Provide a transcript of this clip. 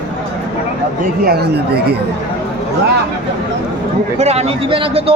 দেখি এখন দেখি। মুখ করে আনি দিবে না তো।